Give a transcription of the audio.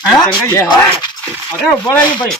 બે. અરે ઉભો રહેજો ભાઈ.